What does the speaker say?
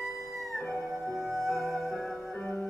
(no speech)